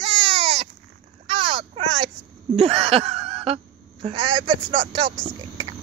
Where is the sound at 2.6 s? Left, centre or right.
Right.